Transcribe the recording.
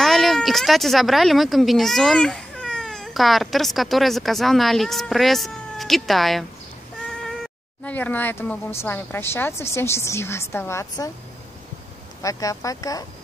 И, кстати, забрали мой комбинезон Carter's, который я заказал на AliExpress в Китае. Наверное, на этом мы будем с вами прощаться. Всем счастливо оставаться. Пока-пока.